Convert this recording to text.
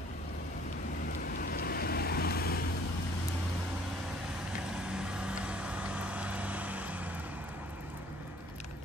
(no speech)